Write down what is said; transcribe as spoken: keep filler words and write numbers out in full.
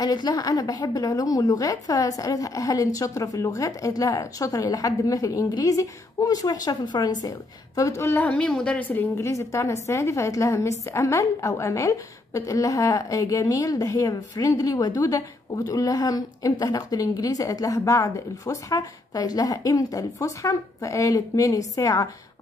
قالت لها أنا بحب العلوم واللغات، فسالتها هل انت شاطرة في اللغات؟ قالت لها شاطرة إلى حد ما في الإنجليزي ومش وحشة في الفرنساوي. فبتقول لها مين مدرس الإنجليزي بتاعنا السنة دي؟ فقالت لها Miss أمل أو امال. بتقول لها جميل، ده هي friendly ودوده. وبتقول لها إمتى هناخد الإنجليزي؟ قالت لها بعد الفسحة. فقالت لها إمتى الفسحة؟ فقالت من الساعة.